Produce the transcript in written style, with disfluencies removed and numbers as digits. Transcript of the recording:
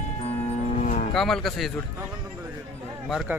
कामाला कसं आहे जोड? मार्का.